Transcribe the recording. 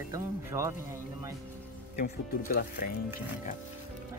É tão jovem ainda, mas tem um futuro pela frente, né, cara?